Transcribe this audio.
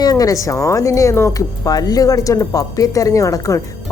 അങ്ങനെ ശാലിനെ നോക്കി പല്ല് കടിച്ചോണ്ട് പപ്പിയെ തെരഞ്ഞ് നടക്കുകയാണ്.